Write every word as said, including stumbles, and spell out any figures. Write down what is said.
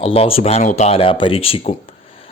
അള്ളാഹു സുബ്ഹാനഹു വതആല പരീക്ഷിക്കും.